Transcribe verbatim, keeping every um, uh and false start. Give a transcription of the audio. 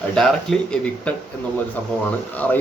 Directly evicted എന്നുള്ളൊരു സംഭവമാണ്.